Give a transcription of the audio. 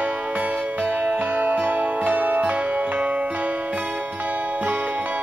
(no speech)